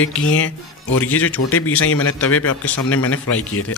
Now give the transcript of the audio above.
किए हैं। और ये जो छोटे पीस हैं ये मैंने तवे पे आपके सामने मैंने फ्राई किए थे।